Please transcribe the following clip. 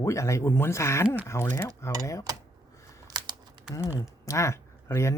อะไรอุ่นมวลสารเอาแล้วเอาแล้ว เหรียญ